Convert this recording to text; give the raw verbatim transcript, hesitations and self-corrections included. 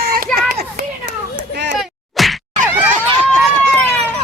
John Cena.